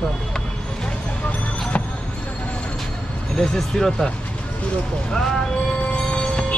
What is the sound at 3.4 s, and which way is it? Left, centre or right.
Speech, centre.